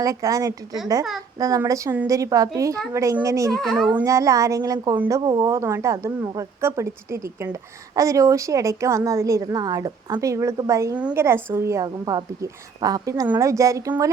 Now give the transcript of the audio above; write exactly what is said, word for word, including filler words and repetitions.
അലക്കാനിട്ടിട്ടുണ്ട്. ഇതാ നമ്മുടെ സുന്ദരി പാപ്പി ഇവിടെ ഇങ്ങനെ ഇരിക്കുന്നുണ്ട്. ഊഞ്ഞാലിൽ ആരെങ്കിലും കൊണ്ടുപോകുമോ എന്ന് പറഞ്ഞിട്ട് അതും മുറുക്കെ പിടിച്ചിട്ടിരിക്കുന്നുണ്ട്. അത് രോഷി ഇടയ്ക്ക് വന്ന് അതിലിരുന്ന് ആടും. അപ്പോൾ ഇവൾക്ക് ഭയങ്കര അസൂയയാകും പാപ്പിക്ക്. പാപ്പി നിങ്ങൾ വിചാരിക്കും പോലെ.